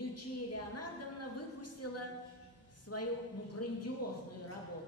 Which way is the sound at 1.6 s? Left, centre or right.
Left.